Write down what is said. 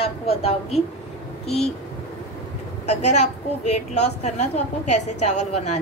आपको बताऊंगी कि अगर आपको वेट लॉस करना तो आपको कैसे चावल बनाने।